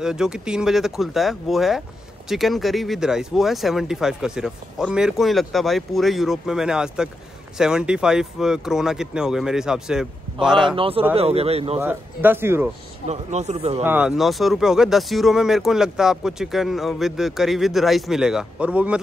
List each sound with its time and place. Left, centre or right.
0.0 s speech: centre
10.8 s speech: centre
11.8 s speech: centre
13.0 s speech: right
13.8 s speech: centre